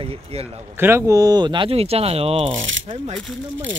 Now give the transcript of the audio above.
열라고. 그러고 나중에 있잖아요. 사람 많이 듣는 뭐야.